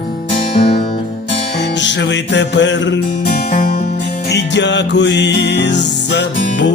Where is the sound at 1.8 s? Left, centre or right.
Left.